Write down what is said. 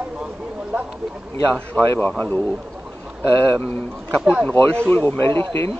Ja, Schreiber, hallo. Kaputten Rollstuhl, wo melde ich den?